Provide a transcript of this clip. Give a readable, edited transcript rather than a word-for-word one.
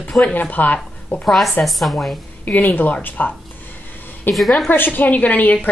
Put in a pot or process some way, you're going to need a large pot. If you're going to pressure can, you're going to need a